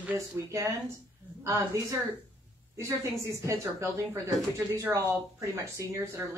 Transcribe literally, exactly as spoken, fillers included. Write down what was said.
This weekend. Um, these are, these are things these kids are building for their future. These are all pretty much seniors that are